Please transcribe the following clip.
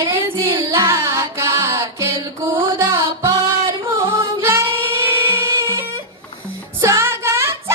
जिल्लाका खेलकुद प्रमुखलाई स्वागत।